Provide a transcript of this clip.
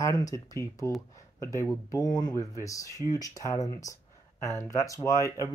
Talented people, that they were born with this huge talent, and that's why